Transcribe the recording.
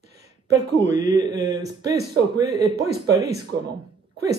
Per cui spesso e poi spariscono.